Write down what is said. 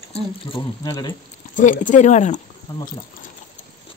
തോന്നുന്നു. ഇച്ചിരി എരിവാടാണ്. അത് മോശമില്ല.